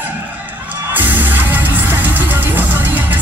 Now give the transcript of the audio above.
流行り廃り気取り誇り。